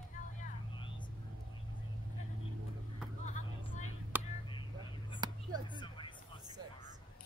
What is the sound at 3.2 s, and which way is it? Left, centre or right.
Vehicle, left.